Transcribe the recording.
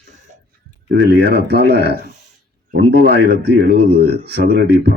இதில் ஏறத்தாழ 9070 சதுரடி.